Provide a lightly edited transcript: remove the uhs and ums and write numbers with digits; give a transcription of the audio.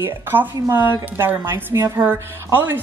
Coffee mug that reminds me of her. All of these